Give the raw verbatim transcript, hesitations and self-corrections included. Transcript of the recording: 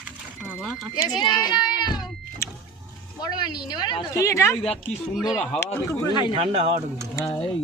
বাবা, বড় বানিয়ে নেবে না তো? কি এটা? দেখ কি সুন্দর হাওয়া। ঠান্ডা হাওয়া ঢুকছে। হ্যাঁ, এই।